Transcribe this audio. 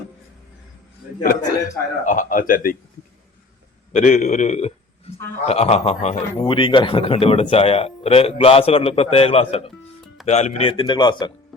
ആ ചട്ടി ഒരു ഒരു പൂരിയും കാര്യങ്ങളൊക്കെ ഉണ്ട് ഇവിടെ. ചായ ഒരു ഗ്ലാസ് കണ്ടു, പ്രത്യേക ഗ്ലാസ് ആണ്, ഒരു അലുമിനിയത്തിന്റെ ഗ്ലാസ് ആണ്.